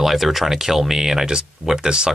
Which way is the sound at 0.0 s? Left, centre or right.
Centre.